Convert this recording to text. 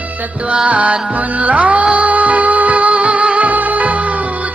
Chatuan hmun lo.